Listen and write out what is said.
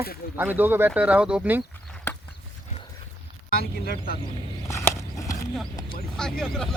आम्ही दोघं बॅटर आहोत ओपनिंग. आणखी लढतात म्हणून.